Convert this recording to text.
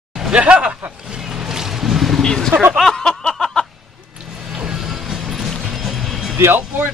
Yeah! Jesus Christ. The outboard?